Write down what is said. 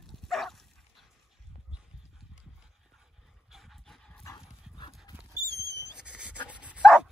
(no speech)